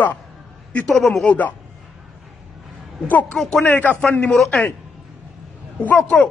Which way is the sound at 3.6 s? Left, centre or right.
Left.